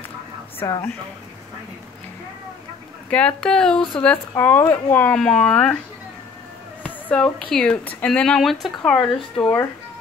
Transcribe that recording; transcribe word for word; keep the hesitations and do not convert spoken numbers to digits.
So, got those. So that's all at Walmart. So cute. And then I went to Carter's store.